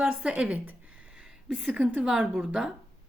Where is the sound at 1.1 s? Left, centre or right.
Centre.